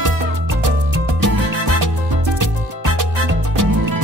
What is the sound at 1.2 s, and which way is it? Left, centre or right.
Music, right.